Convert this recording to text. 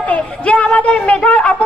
যে আমাদের মেধার।